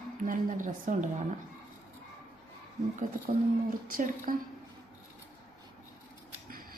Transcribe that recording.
എന്നാലും നല്ല രസമുണ്ട് കാണാൻ. നമുക്കിതൊക്കെ ഒന്ന് മുറിച്ചെടുക്കാം.